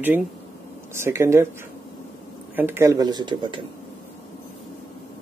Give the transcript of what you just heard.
Using second F and cal velocity button.